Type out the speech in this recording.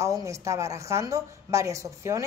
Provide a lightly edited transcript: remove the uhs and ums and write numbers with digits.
Aún está barajando varias opciones.